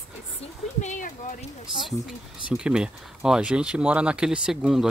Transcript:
5:30 agora, hein? 5:30. Ó, a gente mora naquele segundo.